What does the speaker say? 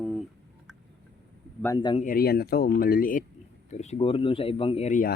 Bandang area na to, maliliit. Pero siguro doon sa ibang area.